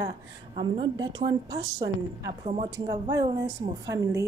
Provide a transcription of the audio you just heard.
I'm not that one person promoting a violence mu family.